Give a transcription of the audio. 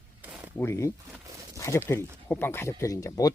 우리 가족들이, 호빵 가족들이 이제 못.